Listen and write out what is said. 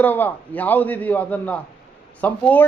ಯಾವುದಿದೆಯೋ ಅದನ್ನು ಸಂಪೂರ್ಣ.